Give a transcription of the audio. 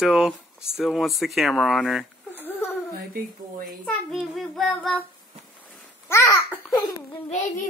Still wants the camera on her. My big boy. Baby. Ah! Baby.